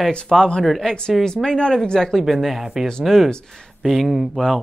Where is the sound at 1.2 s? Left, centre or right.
Centre.